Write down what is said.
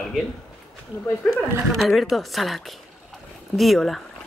¿Alguien? ¿No podéis preparar la cama? Alberto, sal aquí. Di hola.